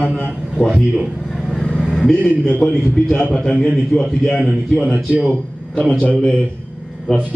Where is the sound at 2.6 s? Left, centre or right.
Centre.